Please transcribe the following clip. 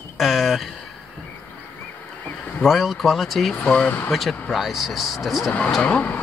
Royal quality for budget prices, that's the motto.